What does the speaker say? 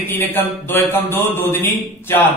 3 एकम 2 एकम 2, 2 दूनी 4।